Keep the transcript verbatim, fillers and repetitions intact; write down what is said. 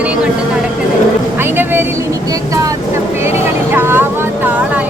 കൊണ്ട് നടക്കുന്നത്. അതിന്റെ പേരിൽ ഇനി കേൾക്കാത്ത പേരുകളില്ല, ആവാത്ത ആളായി.